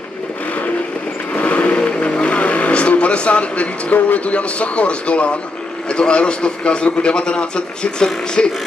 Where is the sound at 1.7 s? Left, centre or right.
Left.